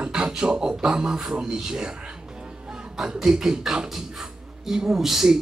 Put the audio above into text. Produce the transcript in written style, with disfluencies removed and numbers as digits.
Capture Obama from Niger and take him captive. He will say.